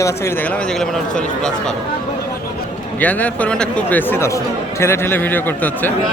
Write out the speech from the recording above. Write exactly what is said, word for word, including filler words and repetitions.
বাচ্চাগুলি দেখলাম, যেগুলো মোটামুটি চল্লিশ প্লাস পাবে। জ্ঞানের পরিমাণটা খুব বেশি দর্শক, ঠেলে ঠেলে ভিডিও করতে হচ্ছে।